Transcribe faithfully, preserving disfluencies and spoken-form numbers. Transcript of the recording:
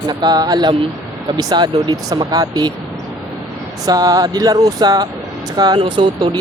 Nakaalam, kabisado dito sa Makati. Sa De La Rosa, tsaka ano, Sotto.